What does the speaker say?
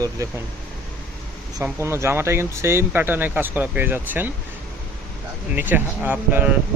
দেখুন, সম্পূর্ণ জামাটাই কিন্তু সেম প্যাটার্নে কাজ করা পেয়ে যাচ্ছেন। নিচে আপনার।